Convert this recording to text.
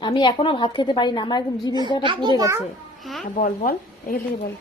আমি এখনো ভাত খেতে পারি না, আমার একদম জিভে জায়গাটা পুড়ে গেছে। হ্যাঁ, বল বল, এখান থেকে বল।